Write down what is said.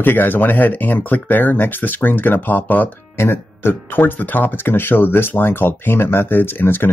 Okay guys, I went ahead and clicked there. Next, the screen's going to pop up, and towards the top, it's going to show this line called payment methods, and it's going to